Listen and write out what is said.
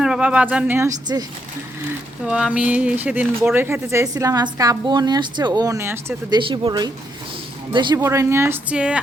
বাবা বাজার নিয়ে আসছে। তো আমি সেদিন বড়ই খাইতে চাইছিলাম, আজকে আব্বুও নিয়ে আসছে, ও নিয়ে আসছে। তো দেশি বড়ই নিয়ে আসছে।